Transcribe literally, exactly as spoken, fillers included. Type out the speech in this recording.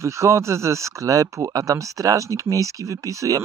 Wychodzę ze sklepu, a tam strażnik miejski wypisuje.